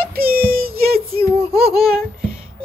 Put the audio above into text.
Yes, you are.